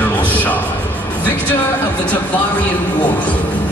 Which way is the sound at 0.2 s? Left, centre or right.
Left.